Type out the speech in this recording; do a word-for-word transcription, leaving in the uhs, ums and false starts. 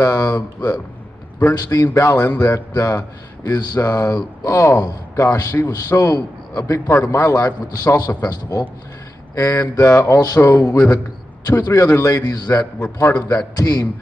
Uh, uh, Bernstein Ballin that uh, is, uh, oh gosh, she was so a big part of my life with the Salsa Festival, and uh, also with a, two or three other ladies that were part of that team.